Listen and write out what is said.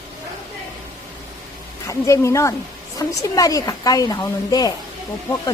간재미는 30마리 가까이 나오는데 못.